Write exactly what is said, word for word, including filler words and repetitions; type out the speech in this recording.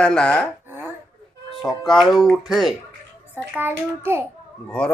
ହେଲା, ସକାଳୁ ଉଠେ। ସକାଳୁ ଉଠେ। ଘର।